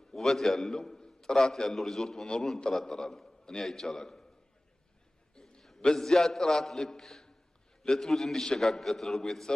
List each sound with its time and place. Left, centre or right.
0.1 s a man's voice: centre
5.3 s a sound: centre
5.9 s a man's voice: centre